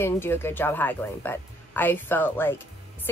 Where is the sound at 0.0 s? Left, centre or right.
Centre.